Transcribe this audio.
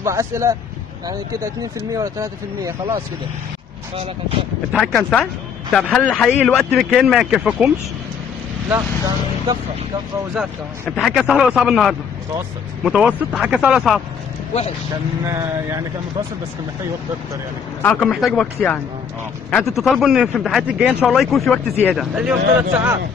أربع أسئلة يعني كده 2% ولا 3% خلاص كده. لا كان سهل. الامتحان كان سهل؟ طب هل حقيقي الوقت كان ما يكفيكمش؟ لا كان كفه وزاد كمان. الامتحان كان سهل ولا صعب النهارده؟ متوسط. متوسط. الامتحان كان سهل ولا صعب؟ وحش. كان متوسط بس كان محتاج وقت أكتر يعني. آه كان محتاج وقت يعني. يعني انتوا بتطالبوا ان في الامتحانات الجاية ان شاء الله يكون في وقت زيادة. اليوم 3 ساعات.